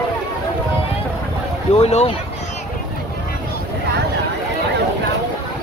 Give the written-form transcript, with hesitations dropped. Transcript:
Vui luôn.